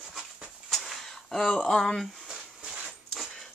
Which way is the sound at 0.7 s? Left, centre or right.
Centre.